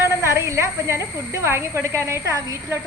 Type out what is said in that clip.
ആണെന്ന് അറിയില്ല. അപ്പൊ ഞാൻ ഫുഡ് വാങ്ങി കൊടുക്കാനായിട്ട് ആ വീട്ടിലോട്ട്.